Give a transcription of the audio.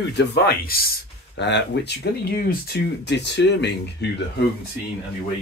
Device, which you're going to use to determine who the home team and the away